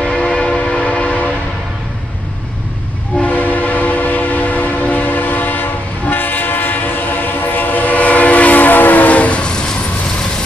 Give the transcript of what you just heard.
(no speech)